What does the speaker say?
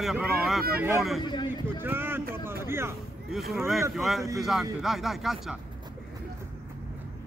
Però, Furbone. Io sono vecchio, è pesante. Dai, dai, calcia.